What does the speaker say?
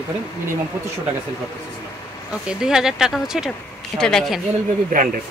করে মিনিমাম 2500 টাকা সেল করতেছি। ওকে, 2000 টাকা হচ্ছে এটা। এটা দেখেন এলএল বেবি ব্র্যান্ডের।